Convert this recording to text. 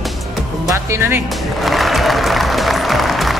Kumbati na ni.